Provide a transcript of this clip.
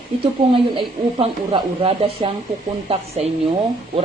Ito po ngayon ay upang ura-urada siyang kukontak sa inyo.